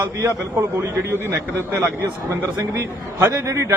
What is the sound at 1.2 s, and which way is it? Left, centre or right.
Speech, right.